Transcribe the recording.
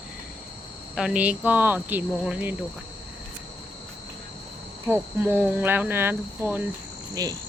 ตอนนี้ก็กี่โมงแล้วเนี่ยดูก่อน6 โมงแล้วนะทุกคน นี่